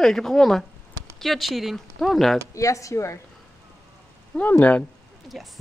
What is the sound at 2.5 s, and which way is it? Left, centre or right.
Speech, left.